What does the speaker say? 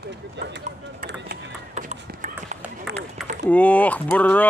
Ох, бра!